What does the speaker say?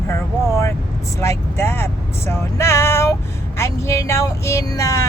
Her work. It's like that. So now, I'm here now in